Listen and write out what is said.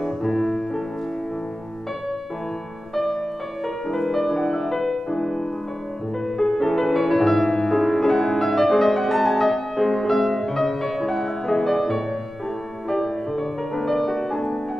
(no speech)